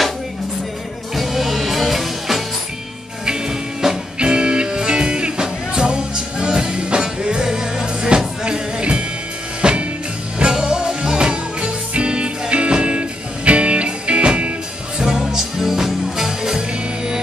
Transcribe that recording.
Crazy. Don't you know you're everything? Oh, sweet thing. Don't you know you're